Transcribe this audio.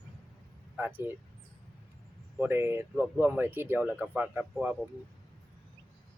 อาจสิ บ่ได้รวบรวมไว้ทีเดียวแล้วก็ฝากครับเพราะว่าผม